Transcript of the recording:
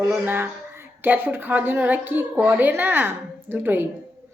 বলো না, cat food খাওয়ার জন্য ওরা কী করে না, দুটোই।